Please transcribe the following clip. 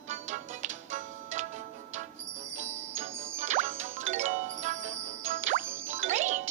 Great!